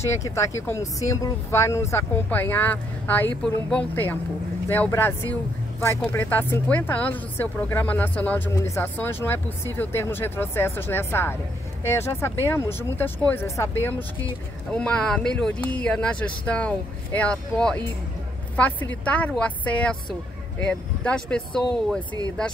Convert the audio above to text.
Que está aqui como símbolo vai nos acompanhar aí por um bom tempo, né? O Brasil vai completar 50 anos do seu Programa Nacional de Imunizações, não é possível termos retrocessos nessa área. Já sabemos de muitas coisas, sabemos que uma melhoria na gestão e facilitar o acesso das pessoas e das